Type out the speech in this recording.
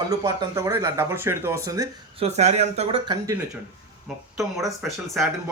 పళ్ళు పార్ట్ అంతా కూడా ఇలా డబుల్ షేడ్తో వస్తుంది. సో శారీ అంతా కూడా కంటిన్యూ చూడండి, మొత్తం కూడా స్పెషల్ సాటిన్.